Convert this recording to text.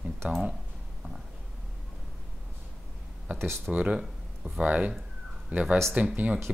Então, a textura vai levar esse tempinho aqui.